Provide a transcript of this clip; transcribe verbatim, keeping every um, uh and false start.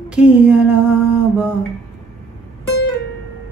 කියලා බා.